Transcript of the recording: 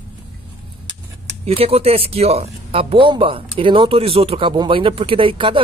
E o que acontece aqui, ó, a bomba, ele não autorizou trocar a bomba ainda, porque daí cada